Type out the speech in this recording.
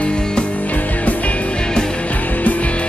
(no speech)